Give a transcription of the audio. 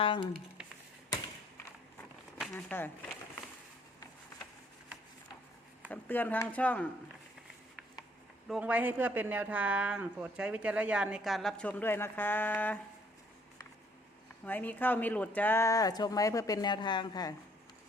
ง นะคะ คำเตือนทางช่อง ลงไว้ให้เพื่อเป็นแนวทาง โปรดใช้วิจารณญาณในการรับชมด้วยนะคะ หวยมีเข้ามีหลุดจ้า ชมไว้เพื่อเป็นแนวทางค่ะ